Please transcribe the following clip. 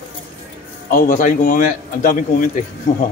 Oh, basahin ko mamaya. Ang daming comment eh.